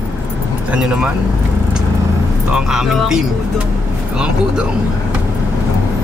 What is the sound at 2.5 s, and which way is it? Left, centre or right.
Speech, centre.